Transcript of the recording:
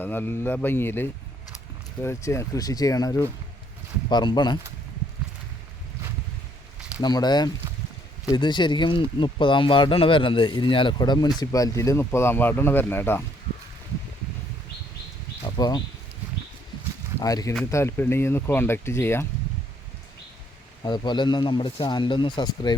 നല്ല ഭംഗിയിൽ കൃഷി ചെയ്യണ ഒരു പറമ്പാണ് നമ്മുടെ ഇത്. ശരിക്കും 30-ാം വാർഡാണ് വരുന്നത്. ഇരിഞ്ഞാലക്കുട മുനിസിപ്പാലിറ്റിയിൽ 30-ാം വാർഡാണ് വരുന്നത് കേട്ടോ. അപ്പോൾ ആർക്കെങ്കിലും താല്പര്യമുണ്ടെങ്കിൽ ഒന്ന് കോണ്ടാക്റ്റ് ചെയ്യാം. അതുപോലെ തന്നെ നമ്മുടെ ചാനലൊന്ന് സബ്സ്ക്രൈബ്.